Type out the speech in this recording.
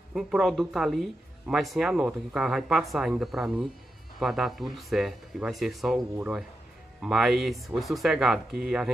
Com o produto ali, mas sem a nota, que o cara vai passar ainda pra mim, pra dar tudo certo, que vai ser só o ouro, olha. Mas foi sossegado, que a gente.